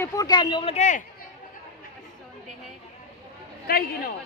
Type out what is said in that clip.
ꯄꯣꯠ ꯀꯌꯥꯝ ꯌꯣꯜꯂꯒꯦ? ꯀꯩꯒꯤꯅꯣ?